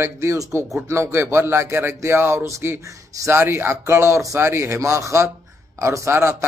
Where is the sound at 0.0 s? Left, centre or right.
Right.